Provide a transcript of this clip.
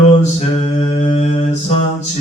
세상.